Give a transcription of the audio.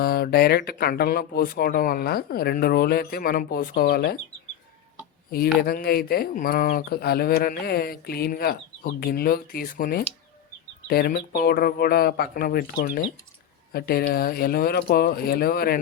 Direct కంఠంలో పోసుకోవడం వల్ల 2 రోజులు అయితే మనం పోసుకోవాలి. ఈ విధంగా అయితే మనం అలోవెరాని క్లీన్గా ఒక గిన్నెలోకి తీసుకుని టెర్మిక్ పౌడర్ కూడా పక్కన పెట్టుకోండి. Aloe vera.